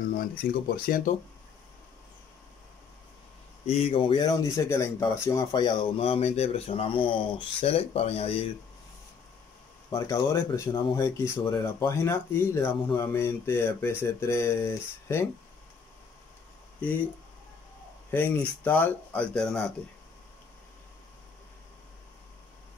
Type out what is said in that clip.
95%. Y como vieron, dice que la instalación ha fallado. Nuevamente presionamos Select para añadir marcadores, presionamos X sobre la página y le damos nuevamente a PS3 Gen y Gen Install Alternate.